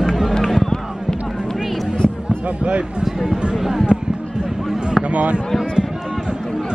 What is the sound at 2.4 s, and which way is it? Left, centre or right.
Speech, right.